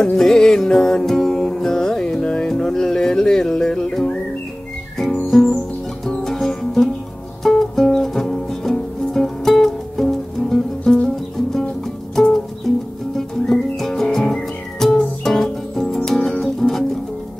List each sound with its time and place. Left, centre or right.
0.0 s music: centre
6.0 s music: centre
10.8 s music: centre
12.7 s music: centre